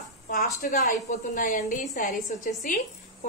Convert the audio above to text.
Fast గా అయిపోతున్నాయండి ఈ శారీస్ వచ్చేసి.